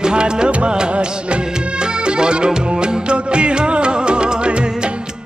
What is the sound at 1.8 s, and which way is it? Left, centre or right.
Music, right.